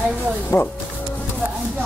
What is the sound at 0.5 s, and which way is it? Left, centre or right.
Speech, left.